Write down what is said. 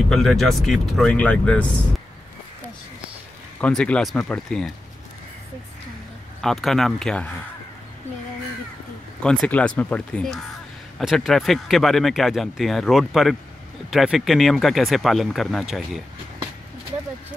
People, they just keep throwing like this. कौन सी class में पढ़ती हैं? आपका नाम क्या है? मेरा नाम दीप्ति। कौन सी क्लास में पढ़ती हैं? अच्छा, ट्रैफिक के बारे में क्या जानती हैं? रोड पर ट्रैफिक के नियम का कैसे पालन करना चाहिए? मतलब अच्छे।